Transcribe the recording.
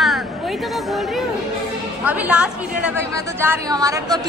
वही तो मैं बोल रही हूँ। अभी लास्ट पीरियड है भाई, मैं तो जा रही हूँ। हमारे तो।